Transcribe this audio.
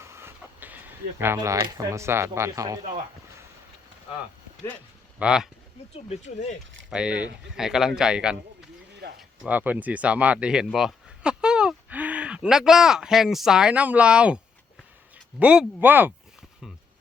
งามหลายธรรมชาติบ้านเฮา ไป ไปให้กำลังใจกัน ว่าเพิ่นสิสามารถได้เห็นบ่ นักล่าแห่งสายน้ำลาว บุบวับ